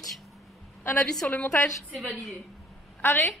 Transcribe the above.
Un avis sur le montage? C'est validé. Arrêt.